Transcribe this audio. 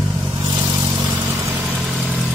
(no speech)